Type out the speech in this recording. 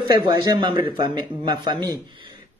Faire voyager un membre de ma famille.